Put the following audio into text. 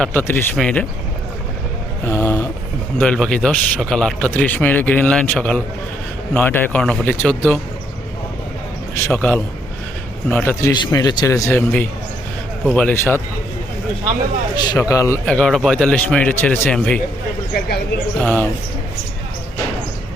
8টা 30 মিনিটে দোয়েল পাখি 10, সকাল 8টা 30 মিনিটে গ্রিন লাইন, সকাল 9টায় কর্ণফুলী 14, সকাল 9টা 30 মিনিটে ছেড়েছে এমভি পূবালী 7, সকাল 11টা 45 মিনিটে ছেড়েছে এমভি।